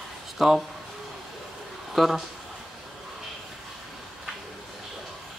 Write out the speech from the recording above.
Stop. Putar.